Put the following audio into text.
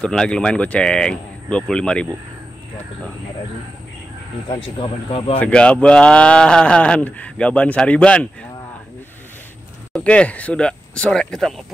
Turun lagi lumayan goceng, 25.000. 25.000. Ikan segaban-gaban. Segaban, gaban sariban. Nah, oke, sudah sore, kita mau.